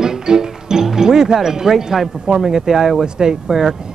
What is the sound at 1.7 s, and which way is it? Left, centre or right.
Speech, centre.